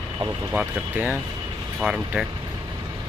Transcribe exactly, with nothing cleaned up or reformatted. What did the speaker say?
अब अपन बात करते हैं फार्म ट्रैक।